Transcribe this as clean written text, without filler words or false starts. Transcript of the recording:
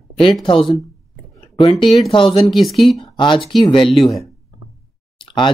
8,000। 28,000 की इसकी आज की वैल्यू है। आज।